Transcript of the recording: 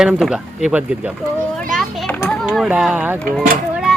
એમ તું ગા, એક વાત ગીત ગા. ઘોડા પે ઘોડા ગો. ઘોડા.